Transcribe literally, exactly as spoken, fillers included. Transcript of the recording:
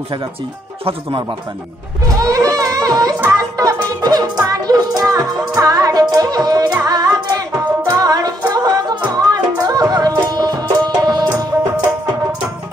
পৌঁছে যাচ্ছি সচেতনার বার্তা নিয়ে। স্বাস্থ্যবিধি মানিয়া হাট বেড়াবেন দর্শক মণ্ডলী।